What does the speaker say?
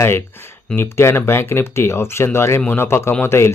आहेत. निफ्टी आणि bank Nifty ऑप्शनद्वारे मुनाफा कमवता येईल.